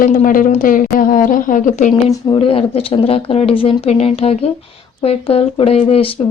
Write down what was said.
ಮಾಡಿರುವಂತಹ ಹಾರ ಹಾಗೆ ಪೆಂಡೆಂಟ್ ನೋಡಿ, ಅರ್ಧ ಚಂದ್ರಾಕಾರ ಡಿಸೈನ್ ಪೆಂಡೆಂಟ್ ಹಾಗೆ ವೈಟ್ ಪರ್ಲ್ ಕೂಡ ಇದೆ. ಎಷ್ಟು.